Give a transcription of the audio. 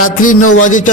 रात्री 9 वाजेच्या.